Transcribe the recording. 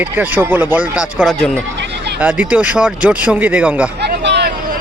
Red card show করলো বল touch করার জন্য। দ্বিতীয় শট জোট সঙ্গী দেগঙ্গা।